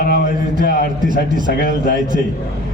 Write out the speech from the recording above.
12 वाजेच्या आरतीसाठी सगळ्याला जायचंय.